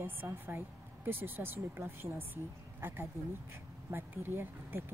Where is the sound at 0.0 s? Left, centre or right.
Right.